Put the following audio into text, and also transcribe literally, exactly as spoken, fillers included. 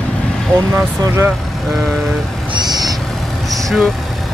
Ondan sonra e, şu.